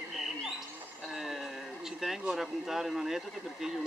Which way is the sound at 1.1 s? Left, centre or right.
Centre.